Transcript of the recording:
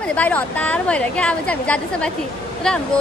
बाहिर हतार भएर क्या अब चाहिँ हामी जाँदैछ माथि। र हाम्रो।